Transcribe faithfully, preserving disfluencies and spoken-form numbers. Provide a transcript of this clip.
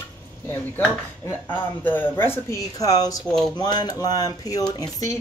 There we go. And, um, the recipe calls for one lime peeled and seeded.